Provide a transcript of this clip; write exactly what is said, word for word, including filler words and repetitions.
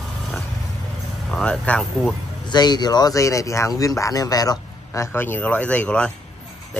Đó, càng cua. Dây thì nó dây này thì hàng nguyên bản em về rồi. Đây, các bác nhìn cái lõi dây của nó này.